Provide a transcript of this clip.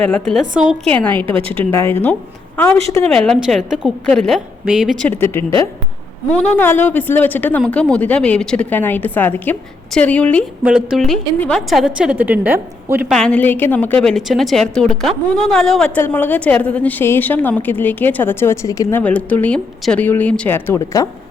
വെള്ളത്തിൽ സോക്ക് ചെയ്യാനായിട്ട് വെച്ചിട്ടുണ്ടായിരുന്നു. ആവശ്യത്തിന് വെള്ളം ചേർത്ത് കുക്കറിൽ വേവിച്ചെടുത്തിട്ടുണ്ട്. മൂന്നോ നാലോ വിസിൽ വെച്ചിട്ട് നമുക്ക് മുതിര വേവിച്ചെടുക്കാനായിട്ട് സാധിക്കും. ചെറിയുള്ളി, വെളുത്തുള്ളി എന്നിവ ചതച്ചെടുത്തിട്ടുണ്ട്. ഒരു പാനിലേക്ക് നമുക്ക് വെളിച്ചെണ്ണ ചേർത്ത് കൊടുക്കാം. മൂന്നോ നാലോ വറ്റൽമുളക് ചേർത്തതിന് ശേഷം നമുക്കിതിലേക്ക് ചതച്ച് വച്ചിരിക്കുന്ന വെളുത്തുള്ളിയും ചെറിയുള്ളിയും ചേർത്ത് കൊടുക്കാം.